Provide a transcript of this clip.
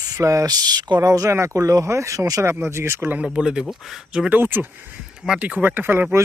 Flash করাও যায়, না করলেও হয়, সমস্যা নেই, আপনার জিজ্ঞেস করলে আমরা বলে দেবো। জমিটা উঁচু, মাটি খুব একটা ফেলার প্রয়োজন।